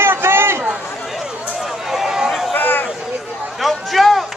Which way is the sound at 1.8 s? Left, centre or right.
Centre.